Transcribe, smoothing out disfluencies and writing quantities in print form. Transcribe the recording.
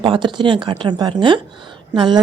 பாத்திரத்தையும் நான் காட்டுறேன் பாருங்கள். நல்லா.